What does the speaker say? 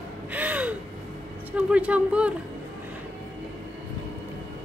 Campur-campur.